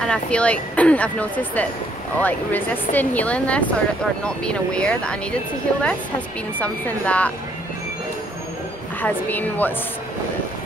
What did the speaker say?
And I feel like I've noticed that like resisting healing this or not being aware that I needed to heal this has been something that has been what's